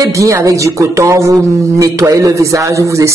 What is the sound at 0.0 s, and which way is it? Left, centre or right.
Speech, right.